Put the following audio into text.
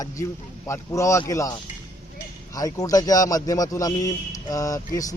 आज जी पाठपुरावा केला, हायकोर्टाच्या माध्यमातून आम्ही केस.